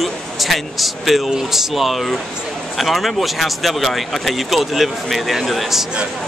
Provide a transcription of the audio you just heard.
Tense, build, slow. And I remember watching House of the Devil going, okay, you've got to deliver for me at the end of this.